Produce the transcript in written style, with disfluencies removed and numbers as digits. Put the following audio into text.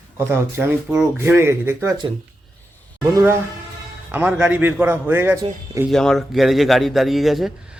কথা হচ্ছে। আমি পুরো ঘেমে গেছি, দেখতে পাচ্ছেন বন্ধুরা? আমার গাড়ি বের করা হয়ে গেছে। এই যে আমার গ্যারেজে গাড়ি দাঁড়িয়ে গেছে।